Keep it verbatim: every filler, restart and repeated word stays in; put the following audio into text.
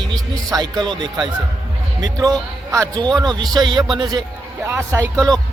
વીસની સાયકલો દેખાય છે. મિત્રો, આ જોવાનો વિષય એ બને છે કે આ સાયકલો.